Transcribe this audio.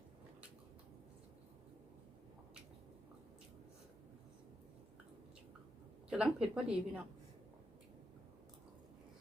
กำลังเผ็ดพอดีพี่น้อง